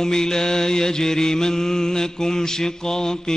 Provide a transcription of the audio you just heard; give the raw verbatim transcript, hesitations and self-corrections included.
لا يجرمنكم شقاقي.